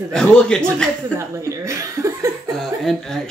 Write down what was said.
We'll get to that later. And